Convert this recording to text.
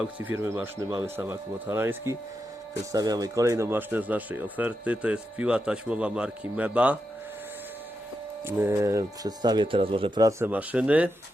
Aukcji firmy Maszyny Mały Sam Podhalański. Przedstawiamy kolejną maszynę z naszej oferty. To jest piła taśmowa marki Meba. Przedstawię teraz może pracę maszyny.